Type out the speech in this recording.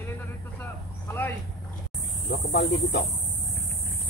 Dito sa balay. Duha ka balde bitaw.